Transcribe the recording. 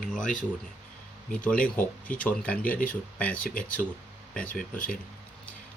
100 สูตรเนี่ย มีตัวเลข 6 ที่ชนกันเยอะที่สุด 81 สูตร 81%